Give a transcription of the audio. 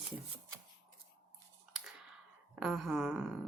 Ага.